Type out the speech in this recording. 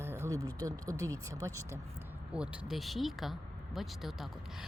Глиблють. От дивіться, бачите, от де шийка, бачите, отак от.